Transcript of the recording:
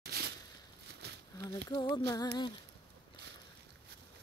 On a gold mine.